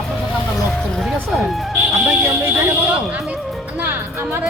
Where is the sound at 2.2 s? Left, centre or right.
Right.